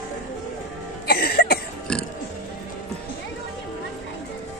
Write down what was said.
There's only one tiger.